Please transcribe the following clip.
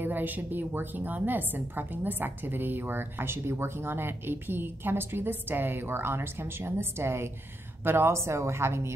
That I should be working on this and prepping this activity, or I should be working on AP chemistry this day, or honors chemistry on this day, but also having the